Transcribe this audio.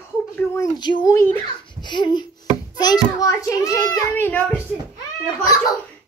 Hope you enjoyed, and thanks for watching. Kids, let me notice it. And a bunch of.